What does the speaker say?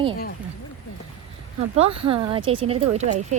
അപ്പോൾ ചേച്ചീന്റെ അടുത്ത് പോയിട്ട് വൈഫൈ.